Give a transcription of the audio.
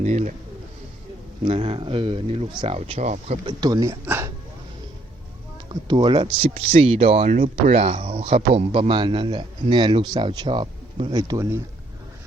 นี่แหละ นะฮะ เออ นี่ลูกสาวชอบครับตัวเนี้ย ก็ตัวละ14ดอลหรือเปล่าครับผมประมาณนั้นแหละ เนี่ยลูกสาวชอบไอ้ตัวนี้